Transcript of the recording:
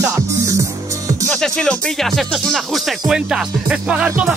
No sé si lo pillas, esto es un ajuste de cuentas. Es pagar todas.